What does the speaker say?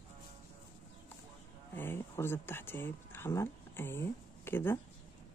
اهي الغرزة بتاعتي اهي بتتعمل اهي كده.